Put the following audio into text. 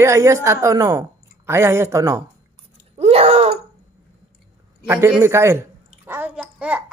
Ya, yes atau no? Ayah yes atau no? No. Adik Mikael.